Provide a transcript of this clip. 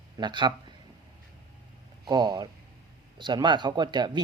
นะครับ ก็ ส่วนมากเขาก็จะวิ่ง